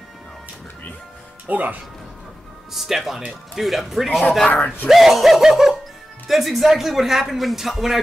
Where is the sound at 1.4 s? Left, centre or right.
Right.